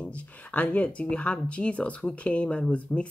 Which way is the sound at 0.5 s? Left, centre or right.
Left.